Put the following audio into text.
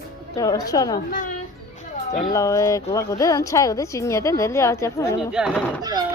Cho cho nó. Cho lo của tôi ăn chay của tôi chỉ nhớ đến đấy liệu cho phải.